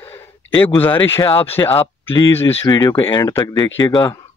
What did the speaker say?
एक गुजारिश है आपसे, आप प्लीज़ इस वीडियो को एंड तक देखिएगा।